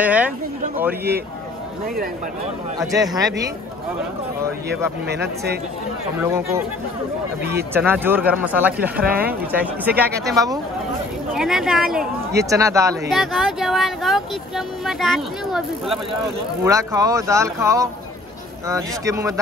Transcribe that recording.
है और ये अजय हैं भी, और ये अपनी मेहनत से हम लोगों को अभी ये चना जोर गरम मसाला खिला रहे हैं। इसे क्या कहते हैं बाबू? चना दाल है। ये चना दाल है। खाओ जवान खाओ, किसके मुंह में दांत नहीं वो भी बूढ़ा खाओ, दाल खाओ, जिसके मुंह में।